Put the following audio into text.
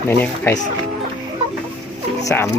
ในนี้ไข่ 3